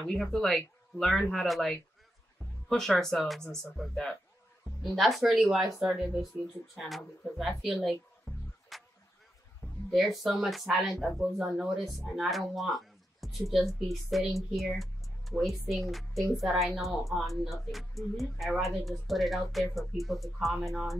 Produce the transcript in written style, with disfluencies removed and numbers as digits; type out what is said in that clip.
We have to like learn how to like push ourselves and stuff like that. And that's really why I started this YouTube channel, because I feel like there's so much talent that goes unnoticed, and I don't want to just be sitting here wasting things that I know on nothing. I'd rather just put it out there for people to comment on.